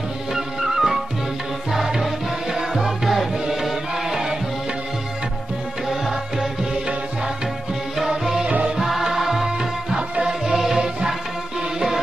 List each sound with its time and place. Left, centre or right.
0.3 s music: centre
5.9 s music: centre
8.7 s music: centre
9.9 s music: right
10.4 s music: centre